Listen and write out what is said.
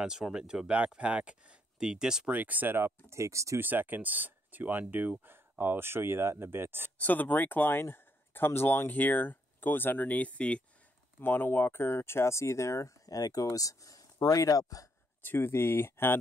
Transform it into a backpack. The disc brake setup takes 2 seconds to undo. I'll show you that in a bit. So the brake line comes along here, goes underneath the Monowalker chassis there, and it goes right up to the handle.